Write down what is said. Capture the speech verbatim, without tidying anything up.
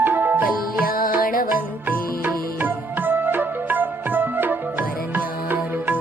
ಕಲ್ಯಾಣವಂತೆ. ವರನ್ಯಾರು.